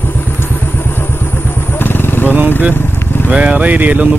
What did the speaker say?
അപ്പോൾ നമുക്ക് വേറെ ഏരിയയിലൊന്ന്.